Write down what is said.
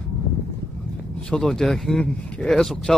저도 이제 계속.